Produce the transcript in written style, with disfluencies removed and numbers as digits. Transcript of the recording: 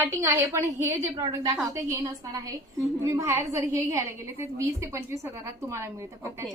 Starting आहे, पण हे जे प्रॉडक्ट दाखवते हे नसणार आहे. तुम्ही बाहेर जर हे घ्यायला गेले तर 20 ते 25 हजारात तुम्हाला मिळतं, पण.